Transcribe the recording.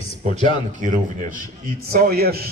Niespodzianki również. I co jeszcze?